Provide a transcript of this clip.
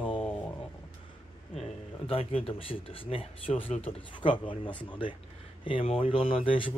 ダイキンでもシですね、使用するとです、負荷がかかりますので、もういろんな電子部